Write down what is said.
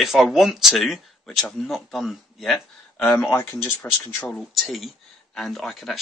If I want to, which I've not done yet, I can just press Control Alt T and I can actually